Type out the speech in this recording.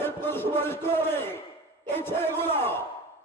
সুপারিশ করবে এই ছেলেগুলো।